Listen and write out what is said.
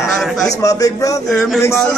That's my big brother. Big